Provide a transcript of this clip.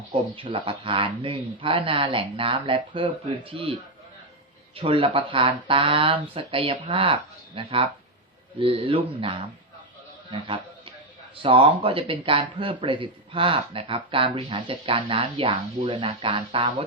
กรมชลประทาน 1. พัฒนาแหล่งน้ำและเพิ่มพื้นที่ ชลประทานตามศักยภาพนะครับ ลุ่มน้ำ นะครับ 2 ก็จะเป็นการเพิ่มประสิทธิภาพนะครับ การบริหารจัดการน้ำอย่างบูรณาการตามวัต